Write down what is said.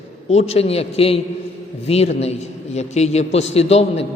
Учень, який вірний, який є послідовник.